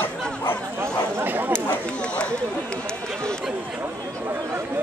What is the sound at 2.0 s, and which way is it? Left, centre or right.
Chatter, left.